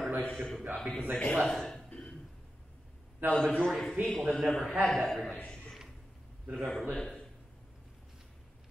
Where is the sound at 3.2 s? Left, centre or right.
Right.